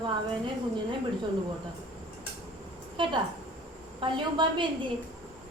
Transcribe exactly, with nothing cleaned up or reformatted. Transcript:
വാവേനെയും കുഞ്ഞിനെയും പിടിച്ചോണ്ട് പോട്ടെ കേട്ടാ. പല്ലുവും പാമ്പി എന്തി?